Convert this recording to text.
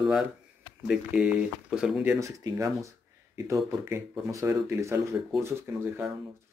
Salvar de que pues algún día nos extingamos. ¿Y todo por qué? Por no saber utilizar los recursos que nos dejaron nuestros.